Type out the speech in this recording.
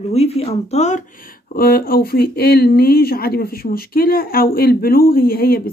Pluie في أمطار، أو في il neige عادي ما فيش مشكلة، أو il pleut هي هي.